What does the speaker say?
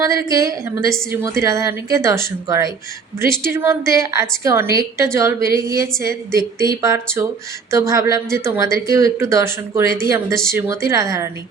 তোমাদেরকে আমাদের শ্রীমতী রাধারানীকে দর্শন করাই। বৃষ্টির মধ্যে আজকে অনেকটা জল বেড়ে গিয়েছে, দেখতেই পারছো। তো ভাবলাম যে তোমাদেরকেও একটু দর্শন করে দিই আমাদের শ্রীমতী রাধারানী।